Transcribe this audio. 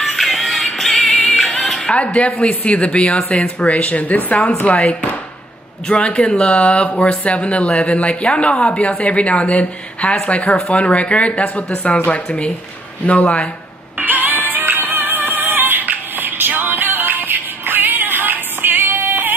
I definitely see the Beyonce inspiration. This sounds like Drunk in Love or 7-Eleven. Like, y'all know how Beyonce every now and then has like her fun record? That's what this sounds like to me. No lie.